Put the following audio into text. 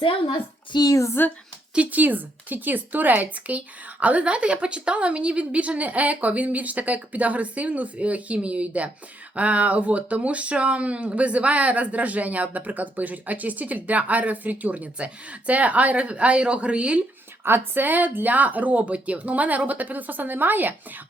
Це у нас Тітіз турецький. Але, знаєте, я почитала, мені він більше не еко, він більш таке, як під агресивну хімію йде. Вот, тому що визиває раздраження, от, наприклад, пишуть, очиститель для аерофритюрниці. Це аерогриль, а це для роботів. Ну, у мене робота-пилососа немає.